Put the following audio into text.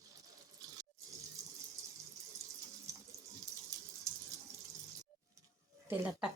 तेलात.